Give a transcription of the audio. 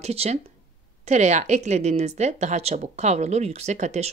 için tereyağı eklediğinizde daha çabuk kavrulur. Yüksek ateş.